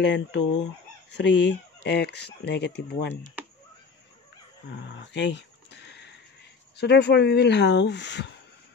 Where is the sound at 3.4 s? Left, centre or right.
Centre.